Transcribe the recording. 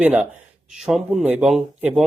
না সম্পূর্ণ এবং।